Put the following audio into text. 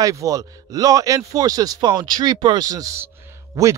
Arrival, law enforcers found 3 persons with